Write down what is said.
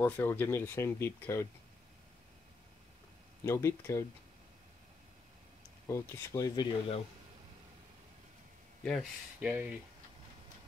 Or if it will give me the same beep code. No beep code. Will it display video though? Yes, yay.